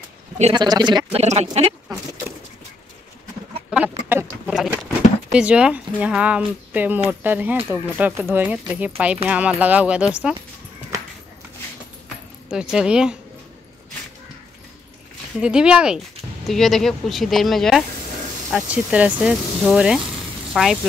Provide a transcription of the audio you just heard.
फिर जो है यहाँ पे मोटर है तो मोटर पे धोएंगे। तो देखिए पाइप यहाँ हमारा लगा हुआ है दोस्तों। तो चलिए दीदी भी आ गई। तो ये देखिए कुछ ही देर में जो है अच्छी तरह से धो रहे हैं पाइप।